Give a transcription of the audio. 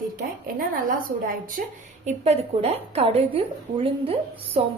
இருக்கேன். எண்ணெய் நல்லா சூடாயிடுச்சு. இப்போ இது கூட கடுகு, உளுந்து, சோம்பு.